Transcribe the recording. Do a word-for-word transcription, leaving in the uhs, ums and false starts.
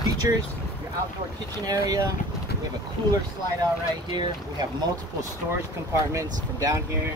Features your outdoor kitchen area. We have a cooler slide out right here. We have multiple storage compartments from down here.